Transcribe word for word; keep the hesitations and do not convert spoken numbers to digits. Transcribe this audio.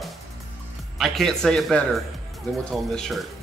I can't say it better than what's on this shirt.